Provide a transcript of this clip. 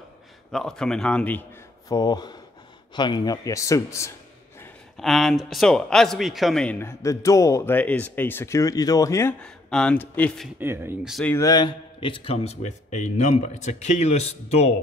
That'll come in handy for hanging up your suits. And so as we come in, the door, there is a security door here. And if you can see there, it comes with a number. It's a keyless door.